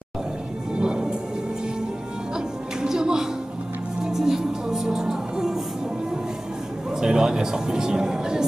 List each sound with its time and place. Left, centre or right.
0.7 s music: centre
2.3 s music: centre
6.9 s speech: centre